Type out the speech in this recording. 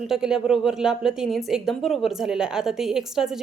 उलटं केल्याबरोबरला आपलं 3 इंच एकदम बरोबर झालेलं आहे. आता ते एक्स्ट्राचं जे